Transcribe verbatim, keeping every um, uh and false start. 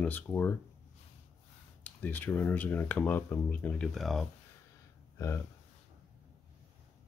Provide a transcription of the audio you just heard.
Gonna score. These two runners are gonna come up and we're gonna get the out at.